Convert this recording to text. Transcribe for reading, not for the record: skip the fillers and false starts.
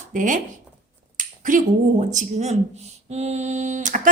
네. 그리고 지금 아까